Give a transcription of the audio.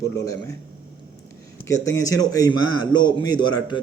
လုပ်လိုက်မယ်။ကဲသူငယ်ချင်းတို့အိမ်မှာ lock မေ့သွားတာ။